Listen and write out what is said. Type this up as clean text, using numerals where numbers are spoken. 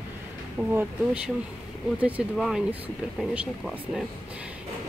Вот, в общем, вот эти два, они супер, конечно, классные.